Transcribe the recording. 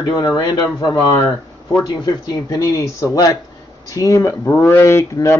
Doing a random from our 14-15 Panini Select Team Break number.